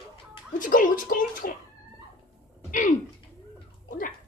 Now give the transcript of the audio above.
What you going? What you going? What you going?